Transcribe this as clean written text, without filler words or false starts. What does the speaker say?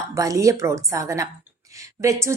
വലിയ പ്രോത്സാഹനം. ബെച്ചു.